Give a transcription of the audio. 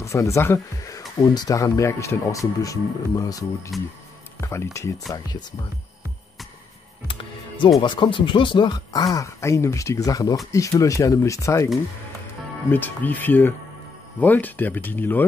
Interessante Sache. Und daran merke ich dann auch so ein bisschen immer so die Qualität, sage ich jetzt mal. So, was kommt zum Schluss noch? Ach, eine wichtige Sache noch. Ich will euch ja nämlich zeigen, mit wie viel Volt der Bedini läuft.